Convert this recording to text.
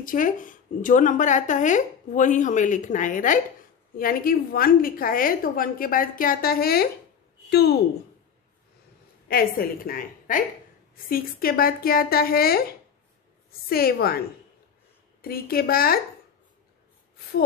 पीछे जो नंबर आता है वही हमें लिखना है, राइट। यानी कि 1 लिखा है तो 1 के बाद क्या आता है? 2, ऐसे लिखना है, राइट। 6 के बाद क्या आता है? 7, 3 के बाद 4।